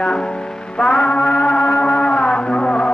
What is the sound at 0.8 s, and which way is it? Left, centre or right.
Music, left.